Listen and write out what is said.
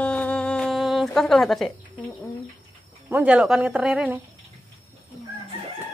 Sekolah ta, Dek? Heeh. Mau njaluk kon ngeterne rene.